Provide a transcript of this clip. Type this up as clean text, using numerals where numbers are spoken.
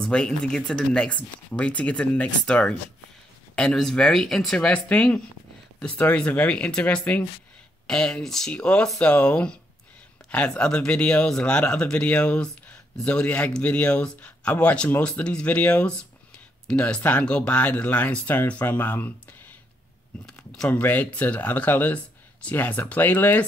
Waiting to get to the next, wait to get to the next story. And it was very interesting. The stories are very interesting. And she also has other videos, a lot of other videos, Zodiac videos. I watch most of these videos. You know, as time go by, the lines turn from red to the other colors. She has a playlist.